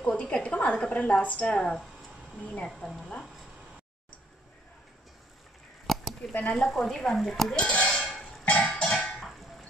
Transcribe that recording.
கொதிக்கட்டுக்கும். அதுக்கப்புறம் லாஸ்ட்டாக மீன் ஆட் பண்ணலாம். இப்போ நல்லா கொதி வந்துட்டுது.